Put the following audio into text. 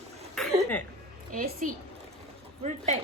AC full time.